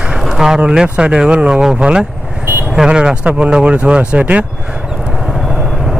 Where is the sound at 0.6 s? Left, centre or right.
Centre.